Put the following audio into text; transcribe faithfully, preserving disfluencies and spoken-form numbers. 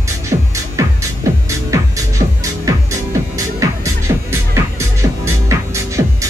(no speech)